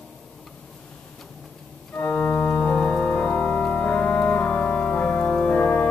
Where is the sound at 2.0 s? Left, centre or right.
Left.